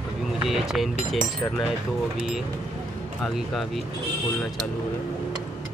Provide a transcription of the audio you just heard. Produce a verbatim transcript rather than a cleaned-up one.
अभी मुझे ये चेन भी चेंज करना है, तो अभी ये आगे का अभी खोलना चालू हो रहा है।